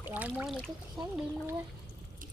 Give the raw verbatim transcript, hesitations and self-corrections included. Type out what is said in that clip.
Rồi mua này chứ sáng đêm luôn á.